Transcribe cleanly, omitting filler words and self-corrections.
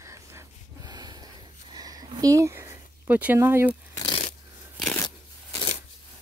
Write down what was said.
І починаю.